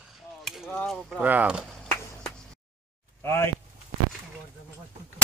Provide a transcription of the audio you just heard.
Bravo, bravo. Bravo. Vai. Guarda, mi fatto.